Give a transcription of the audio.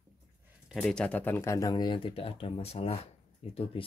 Dari catatan kandangnya yang tidak ada masalah, itu bisa.